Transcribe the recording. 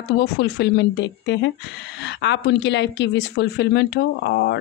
वो फुलफिलमेंट देखते हैं। आप उनकी लाइफ की विश फुलफिलमेंट हो और।